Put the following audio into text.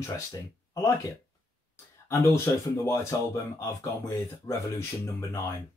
Interesting. I like it. And also from the White Album, I've gone with Revolution Number 9.